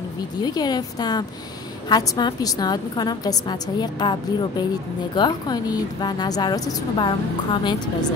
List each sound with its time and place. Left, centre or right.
0.4 s a woman's voice: centre